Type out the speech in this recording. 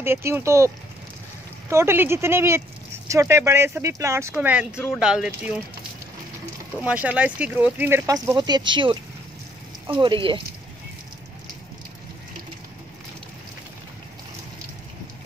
देती हूँ तो टोटली जितने भी छोटे बड़े सभी प्लांट्स को मैं ज़रूर डाल देती हूँ। तो माशाल्लाह इसकी ग्रोथ भी मेरे पास बहुत ही अच्छी हो रही है।